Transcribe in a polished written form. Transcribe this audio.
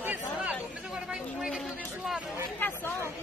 Desse lado, mas agora vai um colega teu desse lado. Está só.